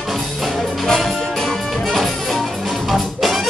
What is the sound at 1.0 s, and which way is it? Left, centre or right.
Music, centre.